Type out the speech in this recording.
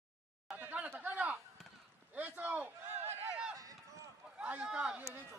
Atacala, atacala. Eso. Ahí está, bien hecho.